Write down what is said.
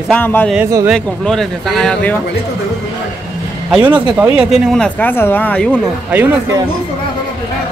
Están, va, de esos de con flores que están allá arriba. Hay unos que todavía tienen unas casas, va, hay unos que...